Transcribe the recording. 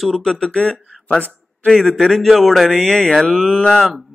சுருக்கத்துக்கு first இது தெரிஞ்ச உடனேயே எல்லாம்.